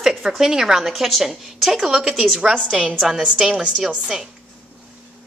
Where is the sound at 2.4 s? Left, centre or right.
Right.